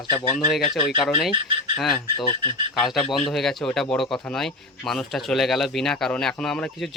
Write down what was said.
কাজটা বন্ধ হয়ে গেছে ওই কারণেই। হ্যাঁ, তো কাজটা বন্ধ হয়ে গেছে ওটা বড় কথা নয়, মানুষটা চলে গেল বিনা কারণে। এখনও আমরা কিছু।